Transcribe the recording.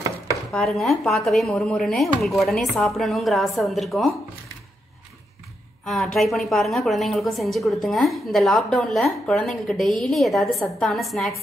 பாருங்கள், பார்க்கவே மொறுமொறுன்னு உங்களுக்கு உடனே சாப்பிடணுங்கிற ஆசை வந்திருக்கும். ட்ரை பண்ணி பாருங்கள், குழந்தைங்களுக்கும் செஞ்சு கொடுத்துங்க. இந்த லாக்டவுனில் குழந்தைங்களுக்கு டெய்லி ஏதாவது சத்தான ஸ்நாக்ஸ்.